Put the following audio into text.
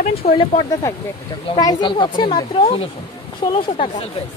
শরীরে পর্দা থাকবে। প্রাইসিং হচ্ছে মাত্র 1600 টাকা।